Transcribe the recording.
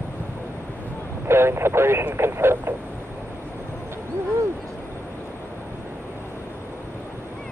Fairing separation confirmed. Woohoo!